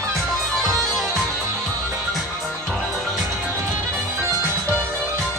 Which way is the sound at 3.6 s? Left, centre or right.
Right.